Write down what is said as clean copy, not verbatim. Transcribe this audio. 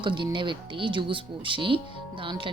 ఒక గిన్నె పెట్టి జ్యూస్ పోసి దాంట్లో.